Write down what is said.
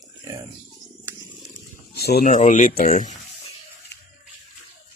Yan. Sooner or later,